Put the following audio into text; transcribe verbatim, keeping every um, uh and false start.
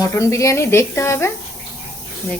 Mutton biryani দেখতে হবে।